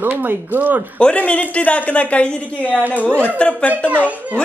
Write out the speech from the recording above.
Oh my God, 1 minute ഇതാക്കുന്ന കഴിഞ്ഞിരിക്കുകയാണ്. ഓ, എത്ര പെട്ടെന്ന്.